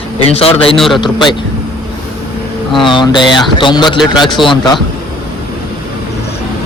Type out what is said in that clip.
8510 ರೂಪಾಯಿ. ಒಂದು 90 ಲೀಟ್ರ್ ಹಾಕ್ಸು ಅಂತ.